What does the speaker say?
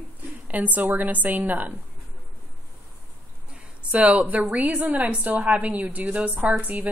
And so we're going to say none. So the reason that I'm still having you do those parts, even